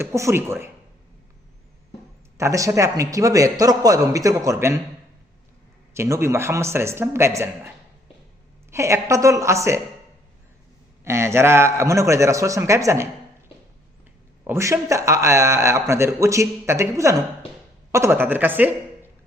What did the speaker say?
কুফরি করে, তাদের সাথে আপনি কিভাবে তর্ক এবং বিতর্ক করবেন যে নবী মুহাম্মদ সাল্লাল্লাহু আলাইহি ওয়াসাল্লাম গায়েব জানেন না? হ্যাঁ, একটা দল আছে যারা মনে করে যারা রাসূল সাল্লাল্লাহু গায়েব জানে। অবশ্যই আপনাদের উচিত তাদেরকে বোঝানো, অথবা তাদের কাছে।